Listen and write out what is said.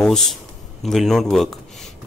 Mouse will not work.